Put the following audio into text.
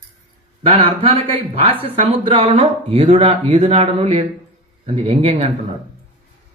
దాని అర్థానికై భాష్య సముద్రాలను ఈదునాడను లేదు అని వ్యంగ్యంగా అంటున్నాడు.